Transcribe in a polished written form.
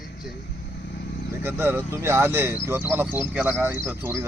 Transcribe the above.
एकंदर तुम्ही आले किंवा तुम्हाला फोन केला का इथं चोरी?